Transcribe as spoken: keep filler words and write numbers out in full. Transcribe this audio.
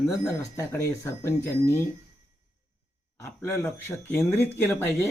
रस्त्याकडे सरपंचांनी आपलं लक्ष केंद्रित केलं पाहिजे.